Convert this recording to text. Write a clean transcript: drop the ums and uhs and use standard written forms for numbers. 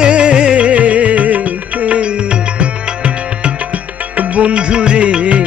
বন্ধুরে।